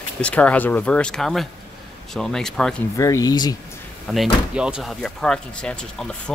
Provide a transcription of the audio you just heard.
This car has a reverse camera, so it makes parking very easy. And then you also have your parking sensors on the front.